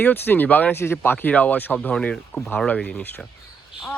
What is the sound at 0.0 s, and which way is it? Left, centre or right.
Speech, centre.